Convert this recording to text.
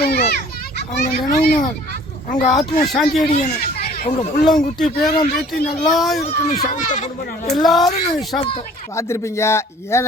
அவங்க நினைவு நாள், அவங்க ஆத்மா சாந்தி அடையணும், அவங்க புள்ளங்குட்டி பேரம் பேத்தி நல்லா இருக்கணும். சாப்பிட்ட எல்லாரும் நாங்கள் சாப்பிட்டோம். பார்த்துருப்பீங்க. ஏழை.